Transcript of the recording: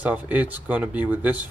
It's going to be with this.